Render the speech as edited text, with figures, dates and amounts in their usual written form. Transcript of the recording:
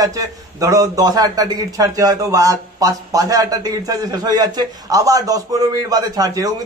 যাচ্ছে। ধরো 10,000টা টিকিট ছাড়ছে হয়তো, বা 5,000টা টিকিট ছাড়ছে, শেষ হয়ে যাচ্ছে, আবার 10-15 মিনিট বাদে ছাড়ছে, এরকম।